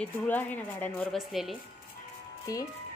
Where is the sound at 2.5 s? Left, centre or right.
Centre.